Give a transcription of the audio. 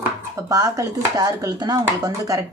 இப்போ பா கழுத்து ஸ்டார் கழுத்துனா உங்களுக்கு வந்து கரெக்டாக.